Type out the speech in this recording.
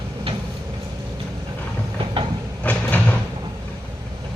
(no speech)